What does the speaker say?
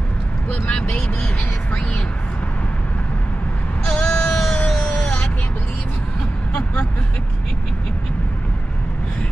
With my baby and his friends. Oh, I can't believe.